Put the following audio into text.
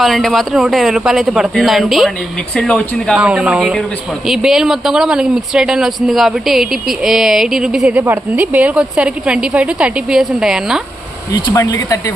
కావాలంటే మాత్రం 120 రూపాయలు అయితే పడుతుందండి. మిక్స్డ్ లో వచ్చింది కాబట్టి మనకి 80 రూపీస్ పడుతుంది. ఈ బేల్ మొత్తం కూడా మనకి మిక్స్డ్ ఐటమ్ లో వచ్చింది కాబట్టి 80 రూపీస్ అయితే పడుతుంది. బేల్కి వచ్చేసరికి 25 to 30 pieces ఉంటాయన్న. Each బండిల్కి 30.